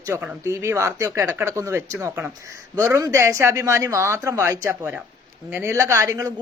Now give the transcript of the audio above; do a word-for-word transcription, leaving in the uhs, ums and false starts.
നോക്കണം. T V വാർത്തയൊക്കെ ഇടക്കിടക്കൊന്ന് വെച്ച് നോക്കണം. വെറും ദേശാഭിമാനി മാത്രം വായിച്ചാൽ പോരാ, ഇങ്ങനെയുള്ള കാര്യങ്ങളും.